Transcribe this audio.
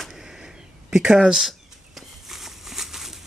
Because